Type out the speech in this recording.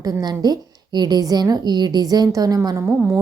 ఉంటుందండి ఈ డిజైన్. ఈ డిజైన్తోనే మనము.